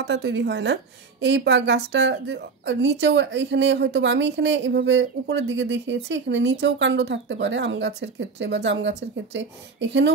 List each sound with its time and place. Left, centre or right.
0.0 s a woman's voice: right